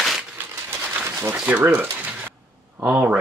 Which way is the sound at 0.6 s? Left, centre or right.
Right.